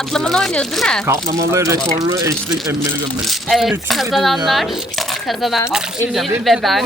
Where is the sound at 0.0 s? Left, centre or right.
Centre.